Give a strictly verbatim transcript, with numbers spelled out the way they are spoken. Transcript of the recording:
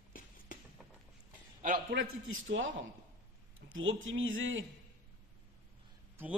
Alors pour la petite histoire, pour optimiser, pour